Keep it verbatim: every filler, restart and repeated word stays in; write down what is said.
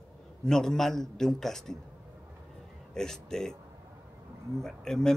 Normal de un casting. Este, me